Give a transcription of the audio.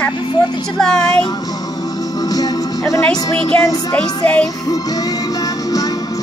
Happy 4th of July. Have a nice weekend. Stay safe.